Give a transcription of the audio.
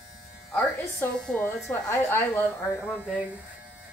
Art is so cool. That's why I love art. I'm a big